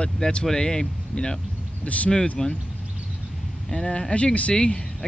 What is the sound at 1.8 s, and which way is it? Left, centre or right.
Speech, left.